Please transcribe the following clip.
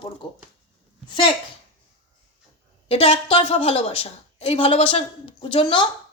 সম্পর্ক ফেক, এটা একতরফা ভালোবাসা। এই ভালোবাসার জন্য।